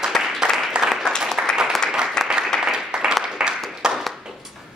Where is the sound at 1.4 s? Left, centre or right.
Right.